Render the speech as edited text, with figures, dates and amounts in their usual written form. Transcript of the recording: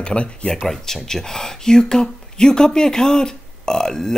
Can I? Yeah, great. Thank you. You got me a card. I